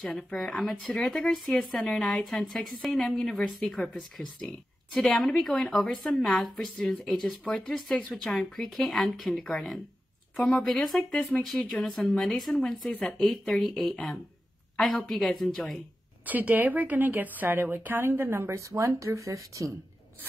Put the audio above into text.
Jennifer. I'm a tutor at the Garcia Center and I attend Texas A&M University Corpus Christi. Today I'm going to be going over some math for students ages 4 through 6, which are in pre-K and kindergarten. For more videos like this, make sure you join us on Mondays and Wednesdays at 8:30 a.m. I hope you guys enjoy. Today we're going to get started with counting the numbers 1 through 15.